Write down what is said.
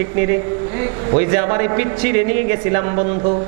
ঠিক নি রে? ওই যে আমার এই পিচ্ছিরে নিয়ে গেছিলাম বন্ধু।